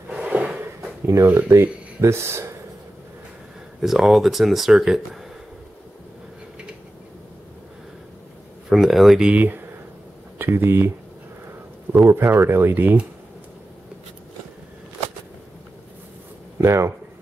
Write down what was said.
You know that this is all that's in the circuit from the LED to the lower powered LED. Now,